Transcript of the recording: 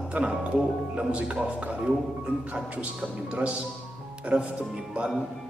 አጠናቆ ለሙዚቃው አፍቃሪው እንካችሁ እስከሚል ድረስ እረፍት የሚባል።